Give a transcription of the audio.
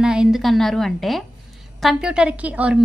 ఎందుకన్నారు అంటే కంప్యూటర్కి ఆర్.